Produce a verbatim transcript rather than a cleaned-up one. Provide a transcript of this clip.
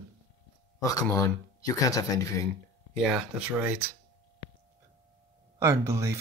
Oh, come on. You can't have anything. Yeah, that's right. Unbelievable.